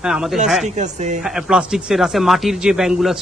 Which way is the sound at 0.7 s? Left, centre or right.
Right.